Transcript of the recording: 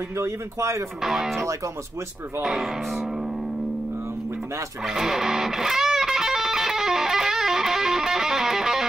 We can go even quieter if we want to, like almost whisper volumes with the Masternone.